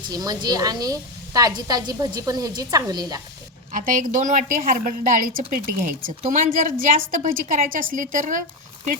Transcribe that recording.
म्हणजे आणि ताजी ताजी भजी पण ह्याची चांगली लागते. आता एक 2 वाटी हरभरा डाळीचं पीठ घ्यायचं. तुम्हाला जर जास्त भजी करायची असली तर पीठ.